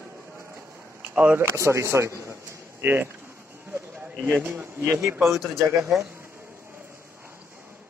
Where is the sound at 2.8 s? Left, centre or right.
Right.